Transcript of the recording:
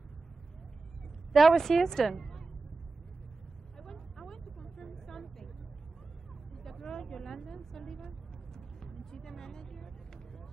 That was Houston. I want to confirm something. Is the girl Yolanda Saldívar? Is she the manager?